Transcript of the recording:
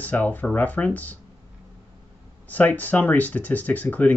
Cell for reference. Site summary statistics including